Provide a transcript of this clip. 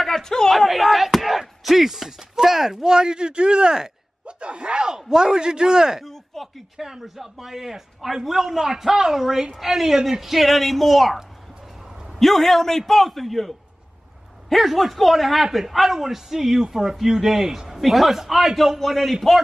I got 200. Jesus, Dad, why did you do that? What the hell? Why would you do that? Two fucking cameras up my ass. I will not tolerate any of this shit anymore. You hear me, both of you? Here's what's going to happen. I don't want to see you for a few days because I don't want any part.